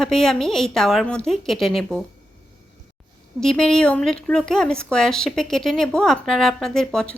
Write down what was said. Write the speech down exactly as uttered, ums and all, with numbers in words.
ভাবেই আমি এই তাওয়ার মধ্যে কেটে নেব। ডিমের এই অমলেটগুলোকে আমি স্কোয়ার শেপে কেটে নেব। আপনারা আপনাদের পছন্দ।